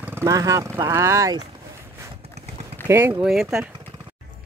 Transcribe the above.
Mas rapaz, quem aguenta?